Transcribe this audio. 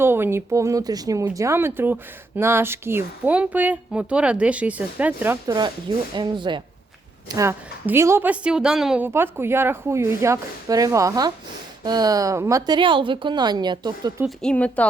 По внутрішньому діаметру на шків помпи мотора D65 трактора UMZ. Дві лопасті у даному випадку я рахую як перевага. Матеріал виконання, тобто тут і метал,